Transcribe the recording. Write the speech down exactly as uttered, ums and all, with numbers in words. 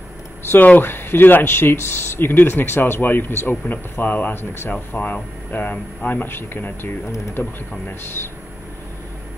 So if you do that in Sheets, you can do this in Excel as well. You can just open up the file as an Excel file. Um, I'm actually gonna do, I'm gonna double click on this.